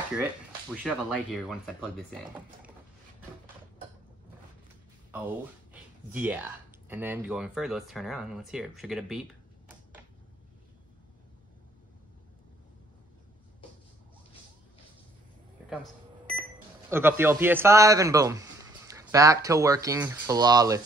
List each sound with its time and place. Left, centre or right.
0.1 s speech: centre
5.1 s speech: centre
15.7 s a sound: centre
16.9 s speech: centre